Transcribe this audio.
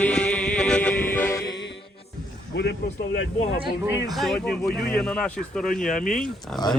Будемо прославляти Бога, бо Він сьогодні воює на нашій стороні. Амінь.